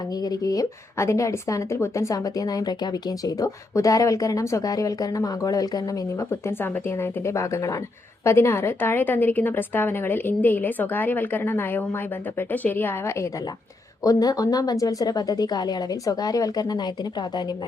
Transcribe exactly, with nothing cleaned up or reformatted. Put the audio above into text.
അംഗീകരിക്കുകയും അതിന്റെ അടിസ്ഥാനത്തിൽ പുത്തൻ സാമ്പത്തിക നയം പ്രഖ്യാപിക്കുകയും ചെയ്തു. ഉദാരവൽക്കരണം, സ്വകാര്യവൽക്കരണം, ആഗോളവൽക്കരണം എന്നിവ പുത്തൻ സാമ്പത്തിക നയത്തിന്റെ ഭാഗങ്ങളാണ്. പതിനാറ്. താഴെ തന്നിരിക്കുന്ന പ്രസ്താവനകളിൽ ഇന്ത്യയിലെ സ്വകാര്യവൽക്കരണ നയവുമായി ബന്ധപ്പെട്ട് ശരിയായവ ഏതെല്ലാം? ഒന്ന്, ഒന്നാം പഞ്ചവത്സര പദ്ധതി കാലയളവിൽ സ്വകാര്യവൽക്കരണ നയത്തിന് പ്രാധാന്യം നൽകി.